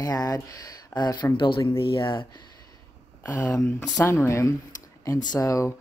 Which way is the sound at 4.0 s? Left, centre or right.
Left.